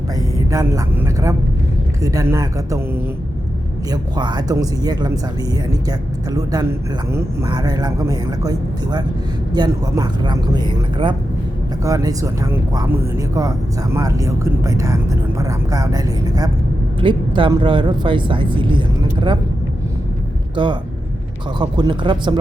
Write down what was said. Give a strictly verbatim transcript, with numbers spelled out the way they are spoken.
ไปด้านหลังนะครับ คือด้านหน้าก็ตรง เลี้ยวขวาตรงสี่แยกลำสาลี อันนี้จะทะลุด้านหลังมหาลัยรามคำแหง แล้วก็ถือว่าย่านหัวหมากรามคำแหงนะครับ แล้วก็ในส่วนทางขวามือนี่ก็สามารถเลี้ยวขึ้นไปทางถนนพระรามเก้าได้เลยนะครับ คลิปตามรอยรถไฟสายสีเหลืองนะครับ ก็ ขอขอบคุณนะครับสำหรับ